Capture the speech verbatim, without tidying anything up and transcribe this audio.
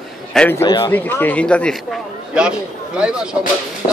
Hey, wenn die Ja. umfliegen, ich gehe hinter dich. Ja, bleib mal, schau mal.